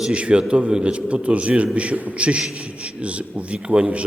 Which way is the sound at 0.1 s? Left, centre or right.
Right.